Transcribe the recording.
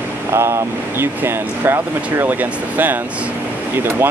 You can crowd the material against the fence, either one